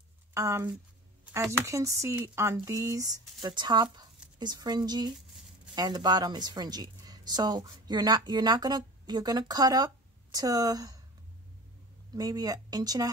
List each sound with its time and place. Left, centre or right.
0.3 s a woman's voice: centre
12.1 s a woman's voice: centre